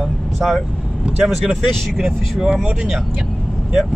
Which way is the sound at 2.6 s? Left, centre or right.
Right.